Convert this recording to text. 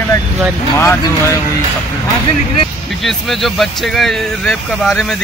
माँ जो है वही सबसे, क्योंकि इसमें जो बच्चे का रेप के बारे में।